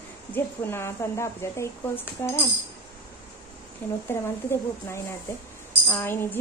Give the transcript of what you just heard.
ಜೆಪ್ಪುನ ಪಂದಾಪು ಜೊತೆ ಇಕ್ಕೋಸ್ಕರ ಏನು ಉತ್ತರ ಮಲ್ತದೆ ಪೋಪುನ ಏನಾಯ್ತು. ಇನಿ.